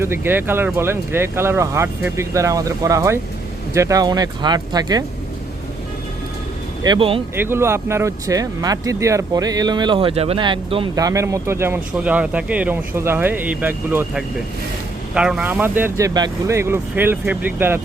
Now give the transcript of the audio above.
যদি grey colour বলেন, grey কালারও হার্ড ফেব্রিক দ্বারা আমাদের করা হয়, যেটা অনেক হার্ড থাকে। এবং এগুলো আপনার হচ্ছে মাটি দেওয়ার পরে এলোমেলো হয়ে যাবে না, একদম ডামের মতো যেমন সোজা হয়ে থাকে এরকম সোজা হয়ে এই ব্যাগগুলোও থাকবে। কারণ আমাদের যে ব্যাগগুলো এগুলো ফেল ফেব্রিক দ্বারা।